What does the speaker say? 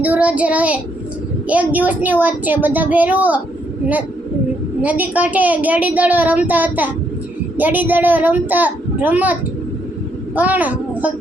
દૂર જ રહે. એક દિવસની વાત છે, બધા ભેરુઓ નદી કાંઠે ગેડી દડો રમતા હતા. ગેડી દડો રમતા રમત પણ.